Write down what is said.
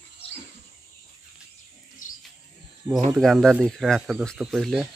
बहुत गंदा दिख रहा था दोस्तों पहले।